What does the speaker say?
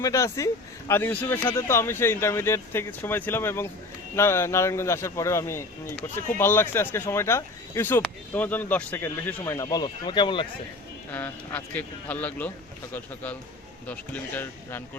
আছি। আর ইউসুফের সাথে তো আমি সেই ইন্টারমিডিয়েট থেকে সময় ছিলাম এবং নারায়ণগঞ্জ আসার পরেও আমি ই করছি। খুব ভালো লাগছে আজকে সময়টা। ইউসুফ, তোমার জন্য 10 সেকেন্ড, বেশি সময় না, বলো তোমার কেমন লাগছে? আজকে খুব ভালো লাগলো, সকাল সকাল 10 কিলোমিটার রান।